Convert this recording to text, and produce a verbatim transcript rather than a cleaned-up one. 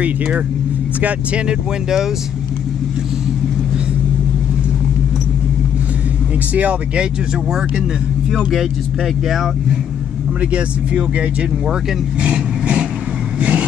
Here. It's got tinted windows. You can see all the gauges are working. The fuel gauge is pegged out. I'm gonna guess the fuel gauge isn't working.